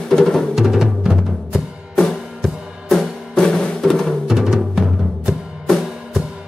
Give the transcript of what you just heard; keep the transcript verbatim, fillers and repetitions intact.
(no speech)